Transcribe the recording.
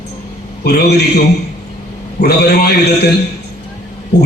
പുരോഗതിക്കും ഗുണപരമായ വിധത്തിൽ.